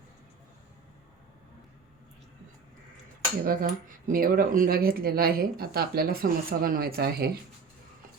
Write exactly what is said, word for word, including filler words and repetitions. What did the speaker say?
हे बघा, मी एवढा उंडा घेतलेला आहे. आता आपल्याला समोसा बनवायचा आहे.